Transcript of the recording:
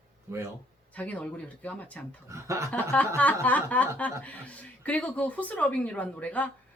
왜요? 자기는 얼굴이 그렇게 까맣지 않다고. 그리고 그 Who's Loving You라는 노래가.